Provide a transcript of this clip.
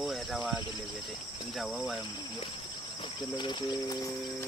Ũũ wetawa Kĩlĩvĩtĩ, nĩ tawe waĩ mũvyũ. Kĩlĩvĩtĩ.